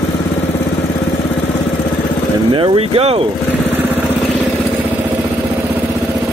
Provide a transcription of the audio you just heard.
And there we go.